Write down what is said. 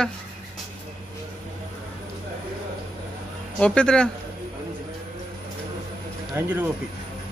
OP എത്രയാ? 15 രൂപ OP.